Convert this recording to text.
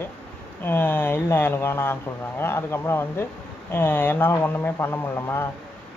இல்லை எனக்கு வேணான்னு சொல்கிறாங்க. அதுக்கப்புறம் வந்து என்னால் ஒன்றுமே பண்ண முடியலம்மா.